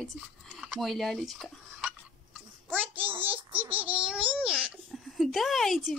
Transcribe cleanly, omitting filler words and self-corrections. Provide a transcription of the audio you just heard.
Мой лялечка. Вот и есть теперь и у меня. Да, и тебе.